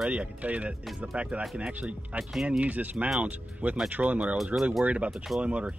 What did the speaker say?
Already, I can tell you that is the fact that I can use this mount with my trolling motor. I was really worried about the trolling motor.